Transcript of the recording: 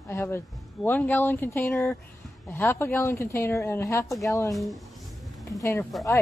I have a 1 gallon container, a half a gallon container, and a half a gallon container for ice.